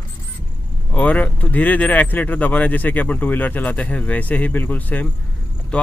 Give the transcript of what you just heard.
और तो धीरे धीरे एक्सीलेटर दबाना है, जैसे कि अपन टू व्हीलर चलाते हैं वैसे ही बिल्कुल सेम। तो।